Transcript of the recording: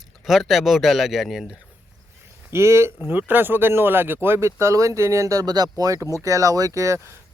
ફરતા બહુઢા લાગે આની અંદર. એ ન્યુટ્રન્સ વગર ન લાગે. કોઈ બી તલ હોય ને તેની અંદર બધા પોઈન્ટ મૂકેલા હોય કે.